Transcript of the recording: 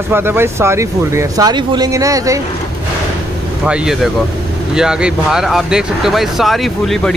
बात है भाई, सारी फूल रही है, सारी फूलेंगी ना ऐसे ही भाई। ये देखो ये आ गई बाहर, आप देख सकते हो भाई सारी फूली पड़ी।